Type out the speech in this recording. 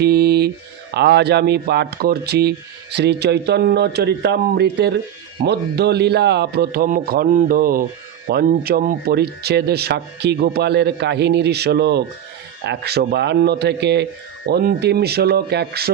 আজ আমি পাঠ করছি শ্রী চৈতন্য চরিতামৃতের মধ্যলীলা প্রথম খণ্ড পঞ্চম পরিচ্ছেদ সাক্ষী গোপালের কাহিনীর শ্লোক 152 থেকে অন্তিম শ্লোক।